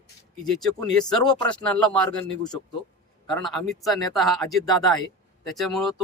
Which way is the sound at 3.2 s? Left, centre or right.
Centre.